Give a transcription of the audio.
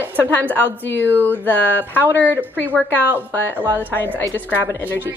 Sometimes I'll do the powdered pre-workout, but a lot of the times I just grab an energy